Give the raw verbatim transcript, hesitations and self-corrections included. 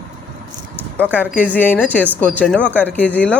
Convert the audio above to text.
ఒక అర కేజీ అయినా చేసుకోవచ్చండి. ఒక అర కేజీలో.